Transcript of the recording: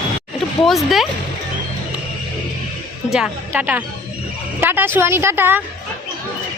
একটু পোজ দে। যা, tata tata Suhani, tata.